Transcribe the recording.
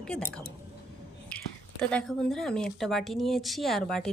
দেখাবো। তো দেখো বন্ধুরা, আমি একটা বাটি নিয়েছি আর বাটির